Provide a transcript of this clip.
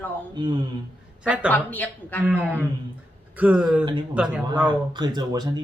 ร้อง อืม ใช่แต่ว่า ความเนียบของการร้อง อืม คือ อันนี้ผม ตอนเนี้ย รู้สึกว่า เรา เคยเจอเวอร์ชันที่